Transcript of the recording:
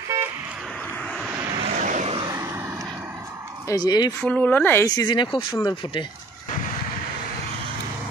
এই যে এই ফুলগুলো না এই সিজনে খুব সুন্দর ফুটে।